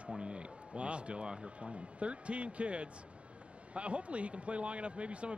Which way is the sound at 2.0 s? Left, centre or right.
Right.